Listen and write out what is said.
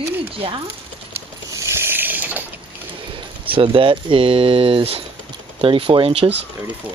So that is 34 inches? 34.